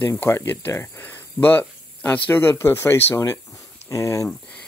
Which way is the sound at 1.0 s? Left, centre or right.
Left.